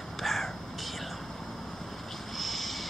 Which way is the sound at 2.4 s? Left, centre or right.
Centre.